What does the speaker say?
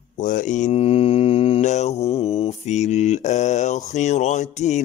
وإنه في الآخرة.